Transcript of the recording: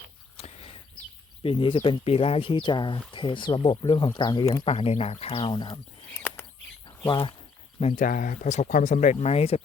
ปีนี้จะเป็นปีแรกที่จะ test ระบบเรื่องของการเลี้ยงปลาในนาข้าวนะครับ ว่ามันจะประสบความสำเร็จไหมจะ